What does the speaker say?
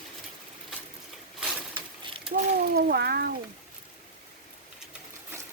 ว้าวว้าวว้าว.